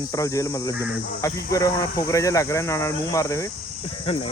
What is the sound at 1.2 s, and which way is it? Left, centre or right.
Speech, centre.